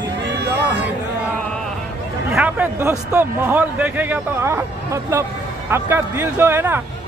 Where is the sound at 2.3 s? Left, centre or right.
Centre.